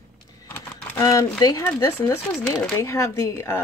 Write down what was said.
They had this, and this was new. They have the